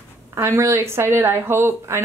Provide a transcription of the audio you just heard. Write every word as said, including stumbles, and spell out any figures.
I'm really excited. I hope, I